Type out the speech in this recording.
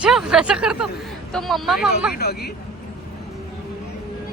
असं करतो तो, mamma mamma. Doggy.